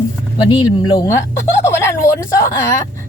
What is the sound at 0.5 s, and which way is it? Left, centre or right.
A woman's voice, centre.